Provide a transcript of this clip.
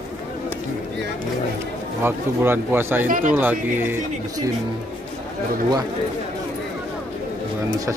Waktu bulan puasa itu lagi musim berbuah. Bulan.